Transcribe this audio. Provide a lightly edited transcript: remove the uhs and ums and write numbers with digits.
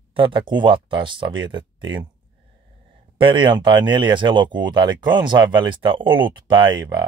Tätä kuvattaessa vietettiin perjantai 4. elokuuta, eli kansainvälistä olutpäivää.